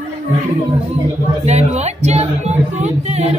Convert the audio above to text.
Dan terima kasih juga kepada Dan wajahmu ku.